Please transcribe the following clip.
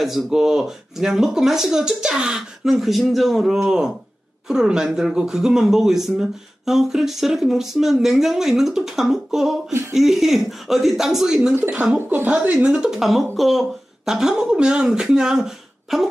가지고 그냥 먹고 마시고 죽자는 그 심정으로 프로를 만들고 그것만 보고 있으면 그렇게 저렇게 없으면 냉장고에 있는 것도 파먹고 이 어디 땅속에 있는 것도 파먹고 바다에 있는 것도 파먹고 다 파먹으면 그냥 파먹고.